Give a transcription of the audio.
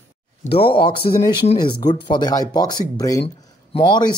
Though oxygenation is good for the hypoxic brain, more is